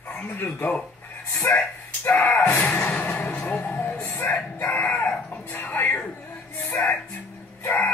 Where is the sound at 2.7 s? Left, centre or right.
Left.